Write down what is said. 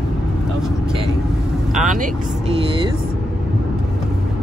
Okay. Onyx is.